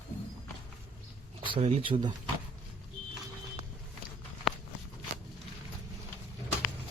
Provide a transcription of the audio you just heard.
ఒకసారి వెళ్ళి చూద్దాం.